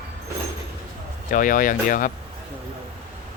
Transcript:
จอยออย่างเดียวครับ